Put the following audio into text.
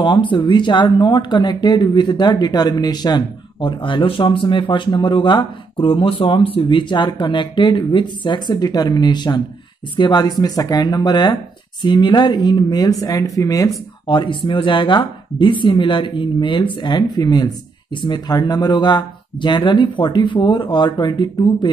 Which are not connected with the determination. और allosomes में first number होगा chromosomes which are connected with sex determination. इसके बाद इसमें सेकेंड नंबर है similar in males and females, और इसमें हो जाएगा dissimilar in males and females. इसमें थर्ड नंबर होगा जनरली 44 और 22।